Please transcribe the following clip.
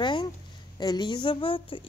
Элизабет.